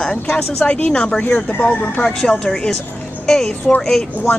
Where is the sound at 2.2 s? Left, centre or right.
Centre.